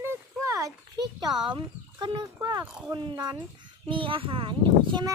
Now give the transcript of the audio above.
นึกว่าพี่จอมก็นึกว่าคนนั้นมีอาหารอยู่ใช่ไหม